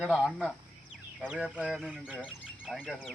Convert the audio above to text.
ಅಣ್ಣ ಕವಿಯಪ್ಪ ನಿಂಡು. ಹಂಗೆ.